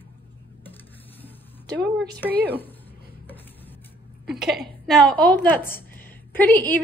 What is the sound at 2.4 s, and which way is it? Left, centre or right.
Speech, centre.